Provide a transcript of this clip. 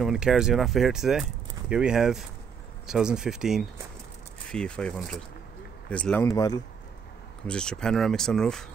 One of the cars you offer here today. Here we have 2015 Fiat 500. This lounge model comes with your panoramic sunroof.